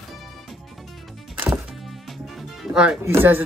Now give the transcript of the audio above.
All right, he says